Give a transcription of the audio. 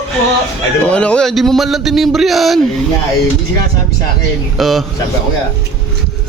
Wala kuya, hindi mo man lang tinimbre yan. Ayun nga, eh, may sinasabi sa akin. Oh. Sabi ko, kuya,